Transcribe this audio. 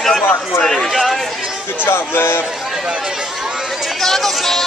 Good job, Liv.